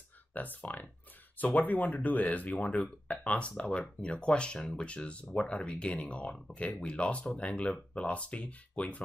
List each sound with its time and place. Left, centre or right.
0.3 s speech: left